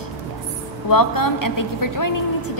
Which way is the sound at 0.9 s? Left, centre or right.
Left.